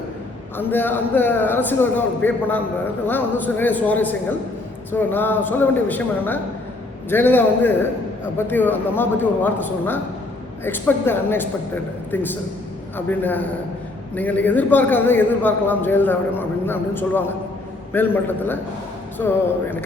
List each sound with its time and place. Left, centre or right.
0.5 s a man's voice: centre